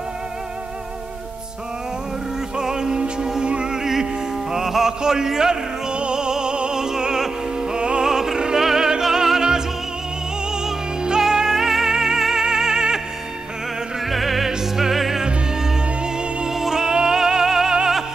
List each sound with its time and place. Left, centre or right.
2.5 s music: centre
14.0 s music: centre
15.2 s music: right